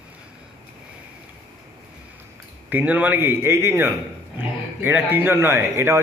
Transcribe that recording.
তিনজন মানে কি এই তিনজন? এটা তিনজন নয়, এটা।